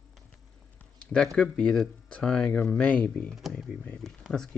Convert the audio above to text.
That could be the tiger, maybe. Let's keep.